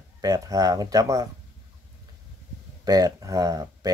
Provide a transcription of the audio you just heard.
85 เพิ่นจับมา 85